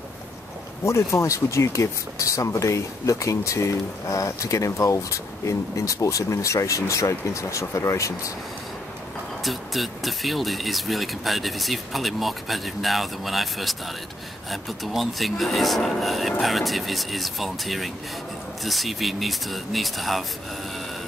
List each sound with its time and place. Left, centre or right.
0.8 s speech: left
9.4 s speech: centre